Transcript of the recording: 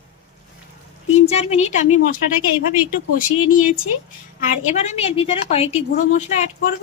3-4 minute আমি মশলাটাকে এইভাবে একটু কষিয়ে নিয়েছি। আর এবার আমি এর ভিতরে কয়েকটি গুঁড়ো মশলা অ্যাড করব।